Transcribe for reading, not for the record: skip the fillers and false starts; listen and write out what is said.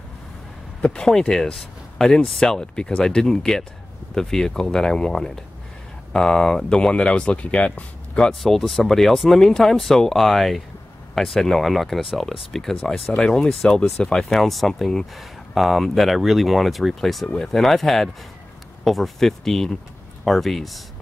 The point is, I didn't sell it because I didn't get the vehicle that I wanted. The one that I was looking at got sold to somebody else in the meantime, so I said, no, I'm not going to sell this, because I said I'd only sell this if I found something that I really wanted to replace it with. And I've had over 15 RVs.